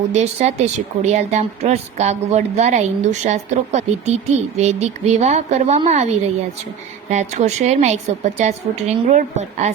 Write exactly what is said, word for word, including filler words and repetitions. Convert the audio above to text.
ઉદ્દેશ સાથે શ્રી ખોડિયારધામ ટ્રસ્ટ કાગવડ દ્વારા હિન્દુ શાસ્ત્રોક્ત વિધિથી વૈદિક વિવાહ કરવામાં આવી રહ્યા છે. રાજકોટ શહેરમાં એકસો પચાસ foot ring road પર આ.